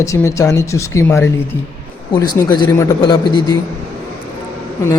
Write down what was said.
પછી મેં ચાની ચુસ્કી મારી લીધી. પોલીસની કચેરીમાં ટપાલ આપી દીધી અને.